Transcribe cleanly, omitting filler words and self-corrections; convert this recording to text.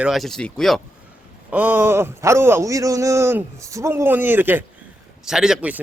내려가실 수 있고요. 바로 위로는 수봉공원이 이렇게 자리 잡고 있습니다.